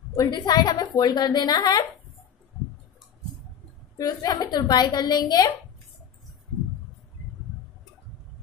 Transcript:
उल्टी साइड हमें फोल्ड कर देना है। फिर उसमें हमें तुरपाई कर लेंगे।